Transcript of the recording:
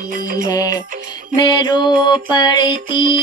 है। मैं रो पड़ती।